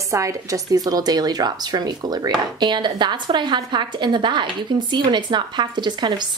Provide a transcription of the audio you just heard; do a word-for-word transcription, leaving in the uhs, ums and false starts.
Side, just these little daily drops from Equilibria. And that's what I had packed in the bag. You can see when it's not packed, it just kind of